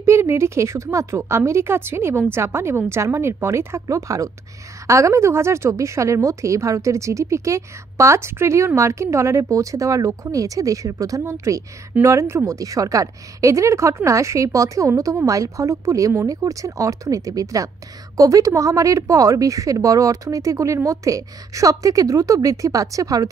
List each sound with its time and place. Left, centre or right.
0.0 s a woman's voice: right